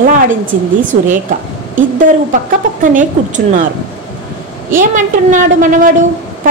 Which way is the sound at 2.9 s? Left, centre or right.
Right.